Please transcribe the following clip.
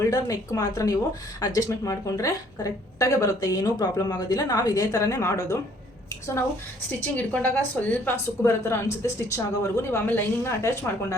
Shoulder neck ಮಾತ್ರ ನೀವು adjustment ಮಾಡಿಕೊಂಡ್ರೆ ಕರೆಕ್ಟಾಗೆ ಬರುತ್ತೆ, ಏನೂ ಪ್ರಾಬ್ಲಮ್ ಆಗೋದಿಲ್ಲ. ನಾವು ಇದೇ ಥರನೇ ಮಾಡೋದು. ಸೊ ನಾವು ಸ್ಟಿಚಿಂಗ್ ಇಟ್ಕೊಂಡಾಗ ಸ್ವಲ್ಪ ಸುಕ್ಕು ಬರೋ ಥರ ಅನಿಸುತ್ತೆ ಸ್ಟಿಚ್ ಆಗೋವರೆಗೂ. ನೀವು ಆಮೇಲೆ ಲೈನಿಂಗ್ನ ಅಟ್ಯಾಚ್ ಮಾಡ್ಕೊಂಡಾಗ.